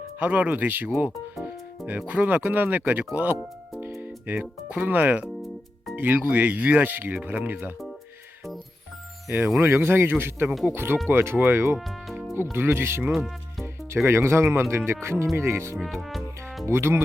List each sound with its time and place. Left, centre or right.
0.2 s speech: right
9.6 s speech: right
13.1 s music: centre
13.9 s speech: right
15.8 s music: centre
16.6 s speech: right